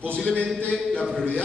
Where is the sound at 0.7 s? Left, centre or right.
Centre.